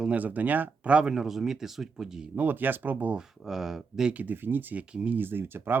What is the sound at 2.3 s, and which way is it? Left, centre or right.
Speech, right.